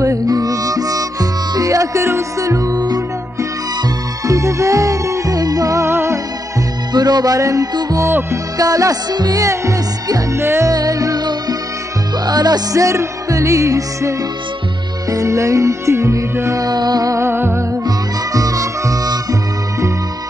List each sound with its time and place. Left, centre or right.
0.0 s music: right
4.3 s music: right
5.9 s music: right
6.9 s music: right
7.3 s music: right
8.5 s music: right
10.4 s music: right
10.7 s music: right
12.8 s music: right
16.6 s music: right
17.2 s music: right
17.8 s music: right